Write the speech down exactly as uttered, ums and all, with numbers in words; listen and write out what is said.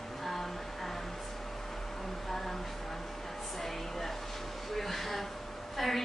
Um, and on the band front, I'd say that we'll have very.